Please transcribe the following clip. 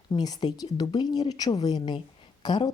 Містить дубильні речовини, каротин.